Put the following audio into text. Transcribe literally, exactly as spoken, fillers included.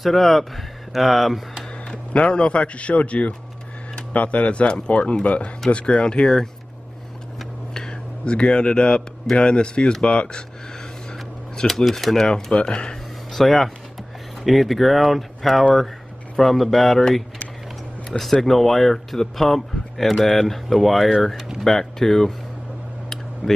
Set up. Um, and I don't know if I actually showed you, not that it's that important, but this ground here is grounded up behind this fuse box. It's just loose for now, but so yeah, you need the ground power from the battery, the signal wire to the pump, and then the wire back to